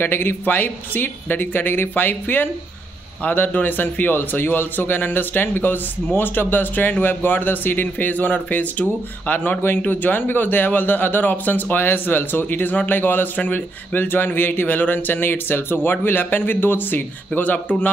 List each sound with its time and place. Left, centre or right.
0.0 s a man's voice: left
17.3 s a man's voice: left